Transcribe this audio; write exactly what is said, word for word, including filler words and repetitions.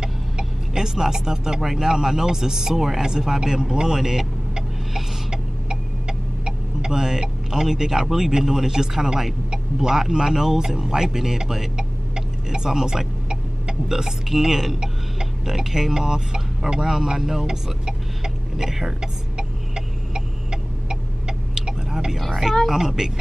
It's not stuffed up right now. My nose is sore as if I've been blowing it. But only thing I've really been doing is just kinda like blotting my nose and wiping it. But it's almost like the skin that came off around my nose and it hurts. But I'll be all right. I'm a big